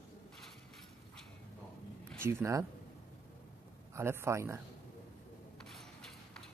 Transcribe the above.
Dziwne, ale fajne.